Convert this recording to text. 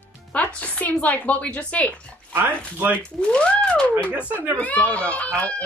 That just seems like what we just ate. I guess I never thought about how